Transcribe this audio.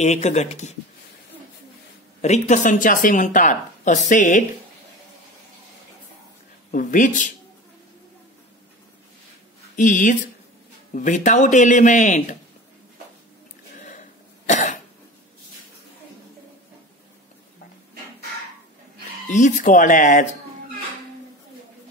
एक घटकी रिक्त संच असे म्हणतात. A set which is without element is called as.